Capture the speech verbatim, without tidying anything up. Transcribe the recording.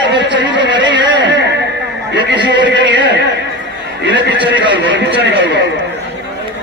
बच्चे ही तुम्हारे ही हैं, ये किसी और के नहीं है। इन्हें पीछे निकाल दो, पीछे निकाल दो।